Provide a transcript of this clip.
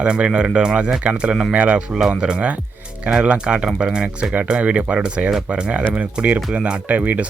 அதே மாதிரி இன்னும் 2 வாரம் ஆச்சுன்னா கிணத்துல இன்னும் மேலே ஃபுல்லாக வந்துடுங்க. கிணறுலாம் காட்டுறேன் பாருங்கள். நெக்ஸ்ட்டு காட்டுவேன். வீடியோ ஃபார்வர்டு செய்யாத பாருங்கள். அதே மாதிரி குடியிருப்புக்கு இந்த அட்டை வீடு.